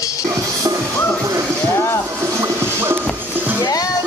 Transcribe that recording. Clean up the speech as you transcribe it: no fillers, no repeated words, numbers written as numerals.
Yeah. Yeah.